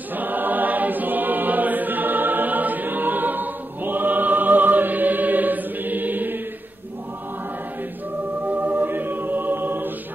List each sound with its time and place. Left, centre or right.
0.1 s choir: right
8.5 s music: right